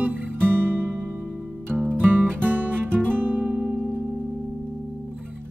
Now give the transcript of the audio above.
(no speech)